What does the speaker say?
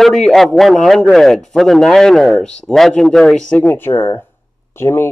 40 of 100 for the Niners. Legendary signature, Jimmy